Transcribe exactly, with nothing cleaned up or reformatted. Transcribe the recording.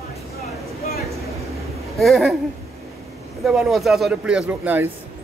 You never know that's how the place look nice.